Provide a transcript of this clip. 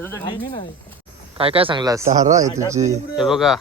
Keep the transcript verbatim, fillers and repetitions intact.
काय काय सांगलास? तारा आहे तुझी. हे बघा.